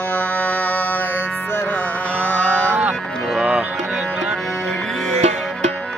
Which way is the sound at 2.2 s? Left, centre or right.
Left.